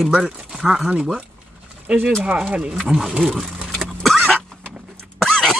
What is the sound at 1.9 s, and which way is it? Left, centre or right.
Speech, right.